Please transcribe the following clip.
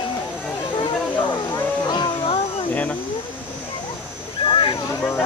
එහෙනම්.